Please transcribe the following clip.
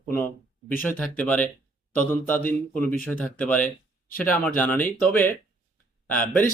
কোনো বিষয় থাকতে পারে, তদন্তাধীন কোনো বিষয় থাকতে পারে, সেটা আমার জানা নেই। তবে।